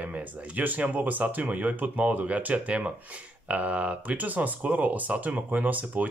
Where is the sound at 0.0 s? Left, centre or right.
Right.